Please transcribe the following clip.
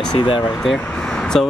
See that right there? So.